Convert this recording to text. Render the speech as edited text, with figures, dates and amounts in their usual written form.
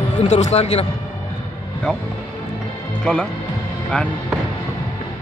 Undanúrslitahelgina. Já, klárlega. En.